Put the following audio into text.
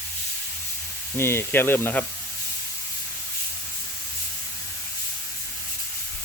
นี่แค่เริ่มนะครับ